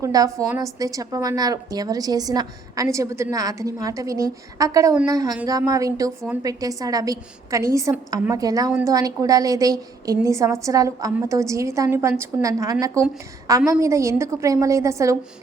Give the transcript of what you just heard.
Phone వస్తే చెప్పమన్నారు ఎవరు చేసినా అని చెబుతున్న అతని మాట విని అక్కడ ఉన్న హంగామా వింటూ ఫోన్ పెట్టేశాడు అభి. కనీసం అమ్మకి ఎలా ఉందో అని కూడా లేదే. ఎన్ని సంవత్సరాలు అమ్మతో జీవితాన్ని పంచుకున్న నాన్నకు అమ్మ మీద ఎందుకు ప్రేమ లేదు అసలు?